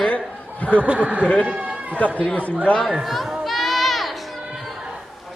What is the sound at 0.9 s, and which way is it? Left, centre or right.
Speech, right.